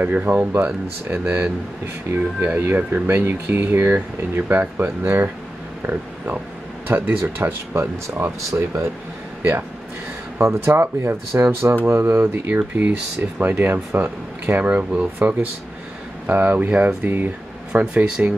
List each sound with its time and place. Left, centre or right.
0.0 s speech: right
2.6 s speech: right
3.9 s speech: right
8.4 s speech: right
9.4 s speech: right
14.6 s speech: right